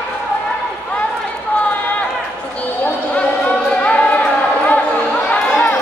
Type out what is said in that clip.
次45組、